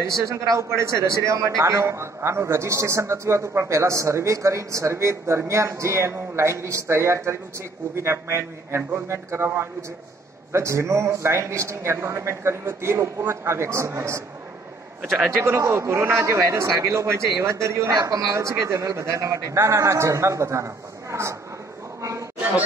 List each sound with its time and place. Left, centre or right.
0.1 s a man's voice: right
15.3 s a man's voice: right